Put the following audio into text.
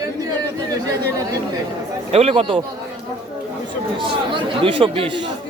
এগুলি কত? 220।